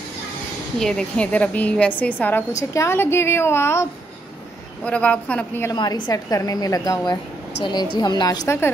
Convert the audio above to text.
ये देखें इधर अभी वैसे ही सारा कुछ है। क्या लगे हुए हो आप? और अवाब खान अपनी अलमारी सेट करने में लगा हुआ है। चले जी हम नाश्ता कर।